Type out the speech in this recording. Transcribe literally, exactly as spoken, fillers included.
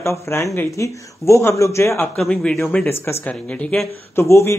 Of rank गई थी, वो हम लोग जो है अपकमिंग वीडियो में डिस्कस करेंगे, ठीक है। तो वो।